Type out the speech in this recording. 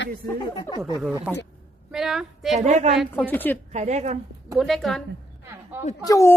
ไม่นะ ขายได้ก่อน เข้าชิด ขายได้ก่อน บุญได้ก่อน ๆ จู